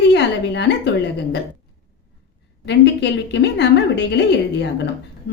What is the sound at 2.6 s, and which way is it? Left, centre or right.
A woman's voice, left.